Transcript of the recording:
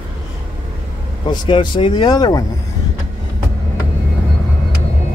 Let's go see the other one.